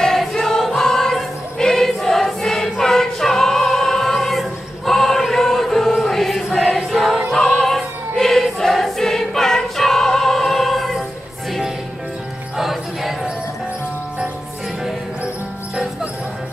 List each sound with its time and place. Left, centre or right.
0.0 s choir: centre
12.5 s music: centre
15.7 s music: centre